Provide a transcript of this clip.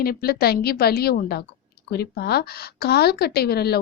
இணைப்புல தங்கி வலியை உண்டாக்கும். குறிப்பா கால்கட்டை விரல்ல.